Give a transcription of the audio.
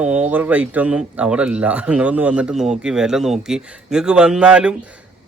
Over rate ഒന്നും അവിടെ ഇല്ല. നിങ്ങളൊന്ന് വന്നിട്ട് നോക്കി വില നോക്കി നിങ്ങൾക്ക് വന്നാലും.